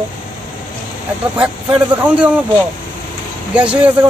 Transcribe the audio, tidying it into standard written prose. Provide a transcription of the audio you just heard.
একটা পেটে তো খাউন দিয়ে লাগবো, গ্যাস হয়ে গেছে।